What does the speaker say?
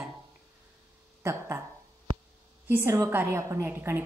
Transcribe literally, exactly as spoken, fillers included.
तक्ता. ही सर्व कार्य आपण या ठिकाणी.